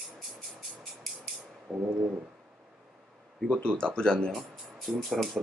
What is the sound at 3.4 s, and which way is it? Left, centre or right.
Speech, centre.